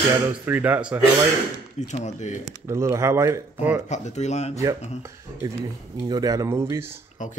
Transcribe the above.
See how those three dots are highlighted? You talking about the little highlighted part? The three lines? Yep. If you can go down to movies. Okay.